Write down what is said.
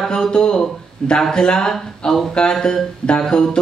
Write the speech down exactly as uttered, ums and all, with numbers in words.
दाखवतो, दाखला अवकात दाखवतो.